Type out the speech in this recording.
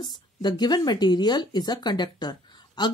The given material is a conductor.